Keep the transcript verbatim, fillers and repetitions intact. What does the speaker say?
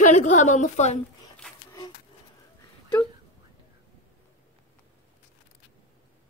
Trying to climb on the phone.